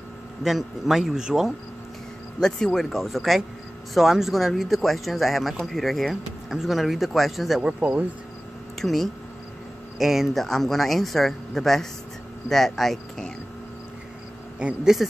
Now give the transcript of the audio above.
than my usual. Let's see where it goes, okay? So I'm just going to read the questions. I have my computer here. I'm just going to read the questions that were posed to me, and I'm going to answer the best that I can. And this is